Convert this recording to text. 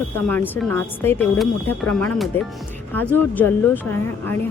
शकता माणसं नाचतायत एवढ्या मोठ्या प्रमाणामध्ये. हा जो जल्लोष आहे आणि.